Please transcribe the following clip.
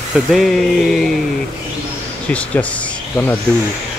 Today, she's just gonna do